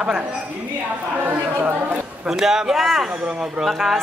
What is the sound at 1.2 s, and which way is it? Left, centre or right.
Speech, right.